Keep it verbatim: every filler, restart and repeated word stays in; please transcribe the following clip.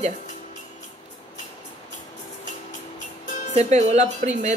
Ya. Se pegó la primera.